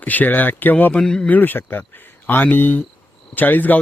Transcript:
शेळ्या केव्हा पण मिळू शकतात. आणि चाळीसगाव.